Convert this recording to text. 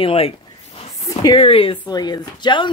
Like, seriously, is Joan